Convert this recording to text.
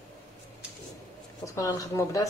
Parce que نخدمو بلا.